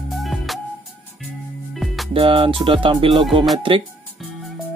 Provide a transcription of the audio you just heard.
Dan sudah tampil logo Matrix.